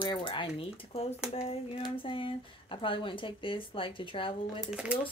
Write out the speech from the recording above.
Where I need to close the bag, you know what I'm saying? I probably wouldn't take this like to travel with. It's a little